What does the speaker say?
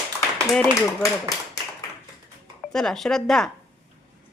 Very good, बरोबर. चला श्रद्धा.